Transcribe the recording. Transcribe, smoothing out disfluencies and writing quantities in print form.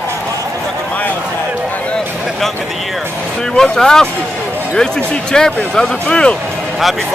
Fucking Miles had dunk of the year. Steve Wojciechowski, your ACC champions. How's it feel? Happy.